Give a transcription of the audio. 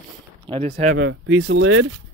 I just have a piece of lid.